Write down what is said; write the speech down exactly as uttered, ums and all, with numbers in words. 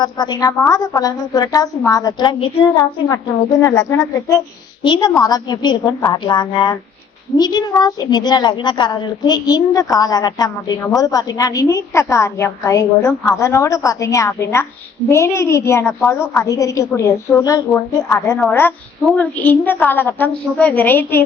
பாத்தீங்கன்னா மாத பலன்கள் புரட்டாசி மாதத்துல மிதுன ராசி மற்றும் மிதுன லக்னத்துக்கு இந்த மாதம் எப்படி இருக்குன்னு பார்க்கலாங்க. மிதுன ராசி மிதுன லக்னக்காரர்களுக்கு இந்த காலகட்டம் அப்படிங்கும் போது பாத்தீங்கன்னா நினைத்த காரியம் கைகூடும். அதனோடு பாத்தீங்க அப்படின்னா வேலை ரீதியான பளு அதிகரிக்கக்கூடிய சூழல் உண்டு. அதனோட உங்களுக்கு இந்த காலகட்டம் சுப விரயத்தை.